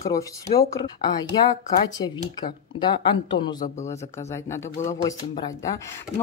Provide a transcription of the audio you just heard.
Свекр, а я, Катя, Вика, да, Антону забыла заказать, надо было 8 брать, да. Но